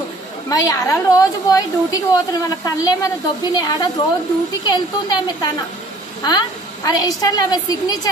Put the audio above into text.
మా అరలు రోజు పోయి డ్యూటీకి పోతున్నారు, వాళ్ళ కళ్ళేమైనా దొబ్బిన ఆడ రోజు డ్యూటీకి వెళ్తుంది ఆమె తన. ఆ రిజిస్టర్లో ఆమె సిగ్నేచర్.